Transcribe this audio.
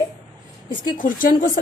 इसके खुरचन को।